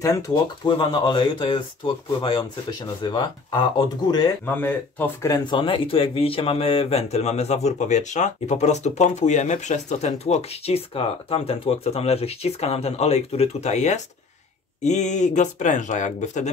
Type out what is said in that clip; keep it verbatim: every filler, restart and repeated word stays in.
Ten tłok pływa na oleju, to jest tłok pływający, to się nazywa. A od góry mamy to wkręcone i tu, jak widzicie, mamy wentyl, mamy zawór powietrza i po prostu pompujemy, przez co ten tłok ściska, tamten tłok, co tam leży, ściska nam ten olej, który tutaj jest i go spręża jakby. Wtedy